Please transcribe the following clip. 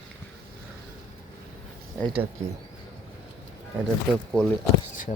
এটা কি? এটা তো কলি আসছে।